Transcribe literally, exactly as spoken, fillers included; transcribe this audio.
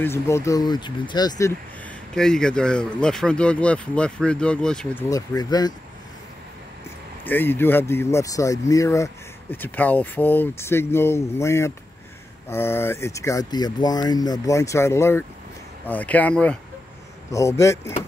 And both doors have been tested. Okay, you got the left front door glyph, left rear door glyph with the left rear vent. Okay, you do have the left side mirror. It's a power forward signal lamp. Uh, it's got the blind, uh, blind side alert, uh, camera, the whole bit.